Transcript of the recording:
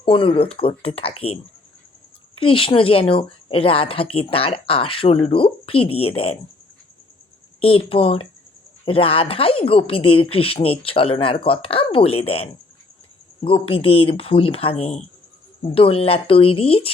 অনুরোধ করতে থাকেন কৃষ্ণ যেন রাধাকে তার আসল রূপ ফিরিয়ে দেন। এরপর রাধাই গোপীদের কৃষ্ণের ছলনার কথা বলে দেন। গোপীদের ভুল ভাঙে, দোলনা তৈরি।